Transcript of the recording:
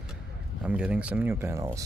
I'm getting some new panels.